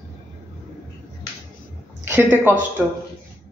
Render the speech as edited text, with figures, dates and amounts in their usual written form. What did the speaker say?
খেতে কষ্ট।